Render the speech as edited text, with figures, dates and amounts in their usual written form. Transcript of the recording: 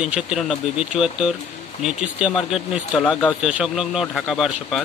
393 B74, New Chishtia market, নিচতলা, গাউসিয়া সংলগ্ন, ঢাকা 1205।